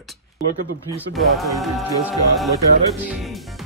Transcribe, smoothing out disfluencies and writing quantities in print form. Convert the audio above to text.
Look at the piece of broccoli we just got. Look at it.